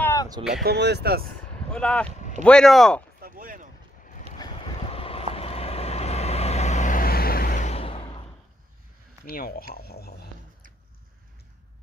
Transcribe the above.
¿Cómo estás? Hola. Bueno. Está bueno.